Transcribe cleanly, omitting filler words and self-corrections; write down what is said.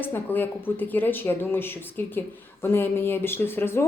Чесно, коли я купую такі речі, я думаю, що скільки вони мені обійшлись разом.